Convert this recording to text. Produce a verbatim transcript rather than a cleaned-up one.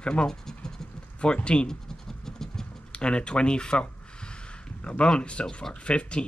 Come on. fourteen. And a twenty-four. No bonus so far. fifteen.